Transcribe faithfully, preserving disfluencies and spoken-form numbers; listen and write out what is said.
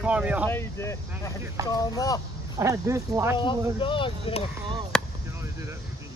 Call me off. Yeah, you did. I had to call him off. I had this locked and loaded. You can only do that.